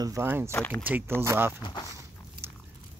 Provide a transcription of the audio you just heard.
The vine, so I can take those off and